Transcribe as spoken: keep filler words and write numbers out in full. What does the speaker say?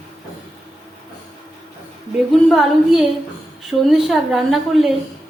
বেগুন বা আলু দিয়ে সজনে শাক রান্না করলে।